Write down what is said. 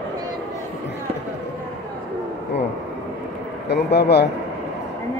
Oh, tell them bye-bye.